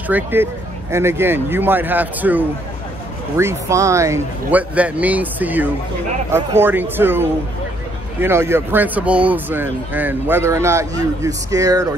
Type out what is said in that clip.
Restricted. And again, you might have to refine what that means to you according to, you know, your principles and whether or not you're scared or